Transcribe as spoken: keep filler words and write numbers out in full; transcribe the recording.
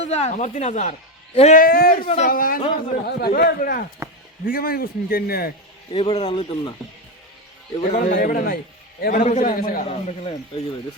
আমার তিন হাজার। এ শালা, বিঘা মারি করছেন কেন? এবারে আর লইতাম না। এবারে নাই, এবারে নাই, এবারে বসে গেছে গা। আমরা খেলেন। এই যে ভাই।